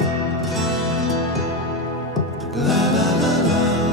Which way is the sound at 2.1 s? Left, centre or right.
Centre.